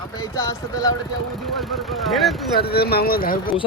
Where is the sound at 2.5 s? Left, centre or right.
Left.